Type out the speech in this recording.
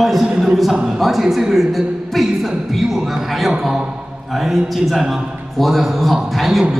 万心都会唱的。而且这个人的辈分比我们还要高。哎，健在吗？活得很好，谭咏。